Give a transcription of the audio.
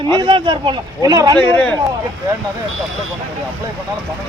நீ தான் சார் பண்ணணும். இன்னும் 2 வருஷமா. தேடினா தான் எடுத்து அப்ளை பண்ண முடியும். அப்ளை பண்ணாலும் பணம்.